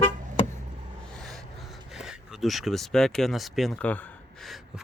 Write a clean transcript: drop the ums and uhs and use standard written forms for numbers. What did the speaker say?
Подушки безпеки на спинках.